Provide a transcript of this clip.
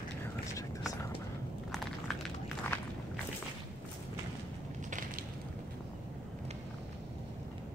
Yeah, let's check this out.